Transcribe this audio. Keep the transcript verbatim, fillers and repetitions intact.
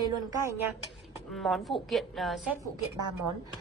Luôn các anh nha. Món phụ kiện, uh, set phụ kiện ba món.